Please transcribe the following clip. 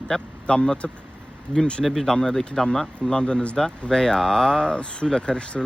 Damlatıp gün içinde bir damla ya da iki damla kullandığınızda veya suyla karıştırılarak.